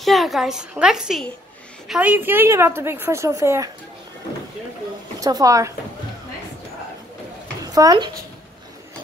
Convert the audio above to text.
Yeah, guys. Lexi, how are you feeling about the Big Fresno Fair so far? Nice job. Fun?